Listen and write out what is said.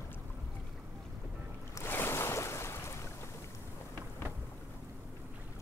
(no speech)